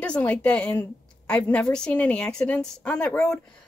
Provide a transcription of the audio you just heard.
Doesn't like that, and I've never seen any accidents on that road.